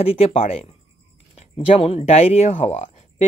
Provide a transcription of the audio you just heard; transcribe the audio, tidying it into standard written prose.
দিতে পারে, যেমন ডায়রিয়া হওয়া।